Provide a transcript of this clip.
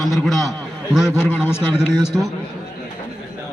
అందరూ కూడా హృదయపూర్వక నమస్కారాలు తెలియజేస్తూ.